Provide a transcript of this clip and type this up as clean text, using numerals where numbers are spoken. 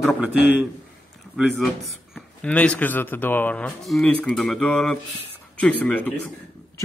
Дроплети влизат. Не искаш да те дуелнат. Не искам да ме дуелнат. Чуих се между.